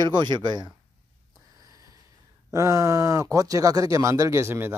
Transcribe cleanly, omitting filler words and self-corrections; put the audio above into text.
즐거우실 거예요. 곧 제가 그렇게 만들겠습니다.